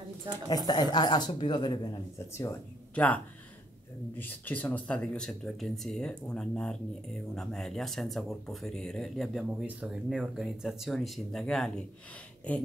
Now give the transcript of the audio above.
Ha subito delle penalizzazioni. Già ci sono state chiuse due agenzie, una a Narni e una a Melia, senza colpo ferire. Lì abbiamo visto che né organizzazioni sindacali e